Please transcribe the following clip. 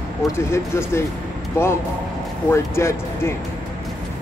Or to hit just a bump or a dead dink.